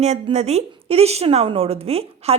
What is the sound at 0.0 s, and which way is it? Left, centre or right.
A woman's voice, right.